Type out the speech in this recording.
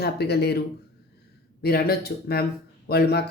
హ్యాపీగా లేరు? మీరు అనొచ్చు, మ్యామ్ వాళ్ళు మా